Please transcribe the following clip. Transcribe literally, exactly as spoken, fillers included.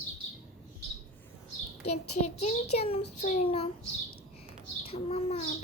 Getirdim canım suyunu. Tamam abi.